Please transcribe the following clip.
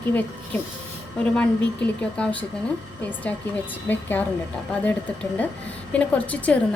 വെക്കും. ഒരു 1 വീക്കിലേക്കൊക്കെ ആവശ്യത്തിന് പേസ്റ്റാക്കി വെക്കാറുണ്ട് കേട്ടോ. അപ്പോൾ അതെടുത്തിട്ടുണ്ട്. പിന്നെ കുറച്ച്.